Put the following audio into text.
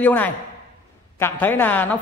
Video này cảm thấy là nó.